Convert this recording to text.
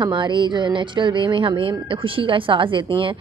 हमारे जो है नेचुरल वे में हमें खुशी का एहसास देती हैं।